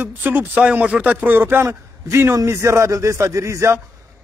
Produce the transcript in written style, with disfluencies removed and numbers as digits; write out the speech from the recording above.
Să lupți să ai o majoritate pro-europeană, vine un mizerabil de ăsta de Rizea.